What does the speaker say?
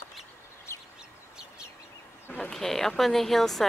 Okay, up on the hillside.